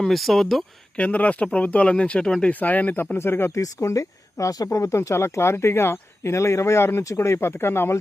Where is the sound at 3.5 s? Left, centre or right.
Left.